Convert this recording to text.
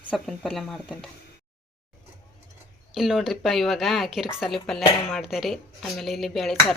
ಸೊಪ್ಪಿನ ಪಲ್ಯ ಮಾಡ್ತೇನೆ ರೀ. ಇಲ್ಲಿ ನೋಡ್ರಿಪ್ಪ, ಇವಾಗ ಕಿರಿಕ್ ಸಾಲಿ ಪಲ್ಯನೂ ಮಾಡಿದೆ ರೀ. ಆಮೇಲೆ ಇಲ್ಲಿ ಬೇಳೆ ಸಾರು.